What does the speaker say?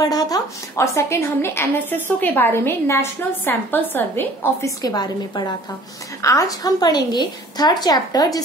पढ़ा था और सेकंड हमने NSSO के बारे में, national sample survey office के बारे में पढ़ा था। आज हम पढ़ेंगे थर्ड चैप्टर।